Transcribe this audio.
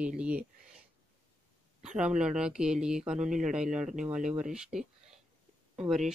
के लिए कानूनी लड़ाई लड़ने वाले वरिष्ठ।